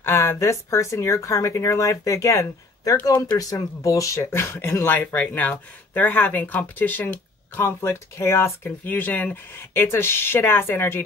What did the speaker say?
This person, your karmic in your life, again, they're going through some bullshit in life right now. They're having competition, conflict, chaos, confusion. It's a shit-ass energy.